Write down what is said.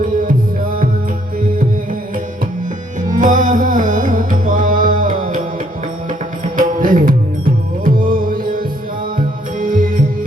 शांती महापाप, देह होय शांती.